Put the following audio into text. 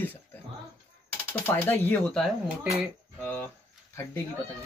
सकते हैं। तो फ़ायदा ये होता है मोटे ठड्डे की पतंग।